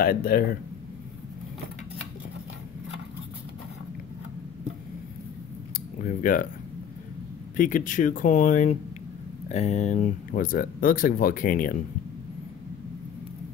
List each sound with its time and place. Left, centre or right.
0.0 s speech: left
6.0 s speech: left
7.5 s speech: left